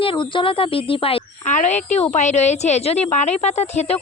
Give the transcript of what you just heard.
উজ্জ্বলতা বৃদ্ধি পায়। আরও একটি উপায় রয়েছে, যদি বারুই পাতা থেতো।